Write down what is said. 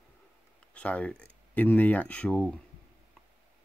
So in the actual